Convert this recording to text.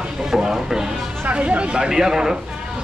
拢无啊，拢无啊。来，你遐五了。